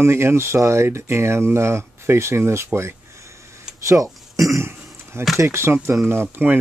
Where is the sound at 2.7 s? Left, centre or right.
Right.